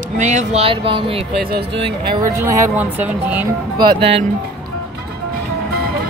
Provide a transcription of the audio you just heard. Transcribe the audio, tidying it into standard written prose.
May have lied about how many plays I was doing. I originally had 117, but then